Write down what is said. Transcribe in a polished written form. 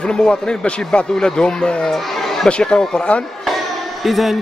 المواطنين باش يبعثوا ولادهم باش يقراوا القرآن. إذا.